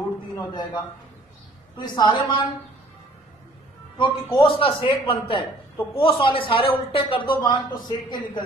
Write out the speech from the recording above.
√3 हो जाएगा। तो ये सारे मान, क्योंकि कोस का सेक बनता है तो कोस वाले सारे उल्टे कर दो मान तो सेक के निकल।